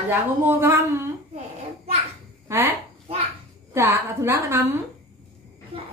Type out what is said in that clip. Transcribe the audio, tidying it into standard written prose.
Ya ngomong ke mam. Heh? Tak dulang mam.